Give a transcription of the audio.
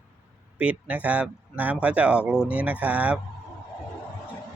ปิดนะครับ น้ำเขาจะออกรูนี้นะครับ